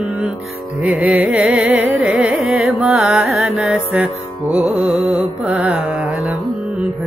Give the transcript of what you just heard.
रे रे मानस गोपालं.